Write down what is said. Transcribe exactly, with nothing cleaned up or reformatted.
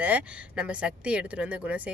நம்ம சக்தி எடுத்துகிட்டு வந்து குணசே.